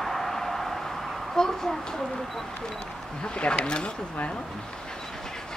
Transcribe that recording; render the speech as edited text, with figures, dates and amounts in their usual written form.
Coach has somebody back here. You have to get him in it as well.